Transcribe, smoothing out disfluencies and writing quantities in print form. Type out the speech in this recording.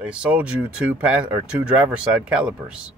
They sold you two driver's side calipers.